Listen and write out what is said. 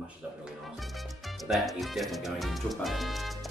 Mushes up really nicely. So that is definitely going in the chook bucket.